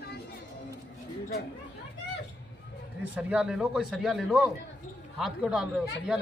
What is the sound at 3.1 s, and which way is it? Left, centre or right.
A man's voice, centre.